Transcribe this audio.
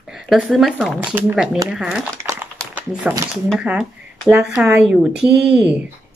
เราซื้อมา2ชิ้นแบบนี้นะคะ มี2ชิ้นนะคะ ราคาอยู่ที่